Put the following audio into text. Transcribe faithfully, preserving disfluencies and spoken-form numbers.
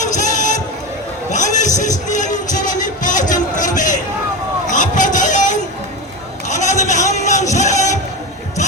সাহেব ধানের শীষ নিয়ে ইনশাল্লাহ নির্বাচন করবে। আপনারা জানেন, আমাদের হান্নান সাহেব।